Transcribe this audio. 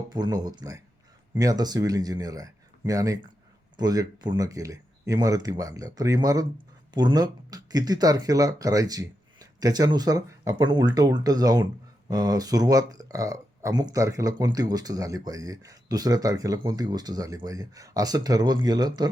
पूर्ण होत नाही. मी आता सिव्हिल इंजिनियर आहे. मी अनेक प्रोजेक्ट पूर्ण केले, इमारती बांधल्या. तर इमारत पूर्ण किती तारखेला करायची त्याच्यानुसार आपण उलटं उलटं जाऊन सुरुवात अमुक तारखेला कोणती गोष्ट झाली पाहिजे, दुसऱ्या तारखेला कोणती गोष्ट झाली पाहिजे, असं ठरवत गेलं तर.